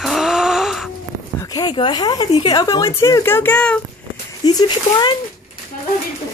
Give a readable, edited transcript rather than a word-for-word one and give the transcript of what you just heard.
Okay, go ahead. You can open one too. Go, go. You two pick one.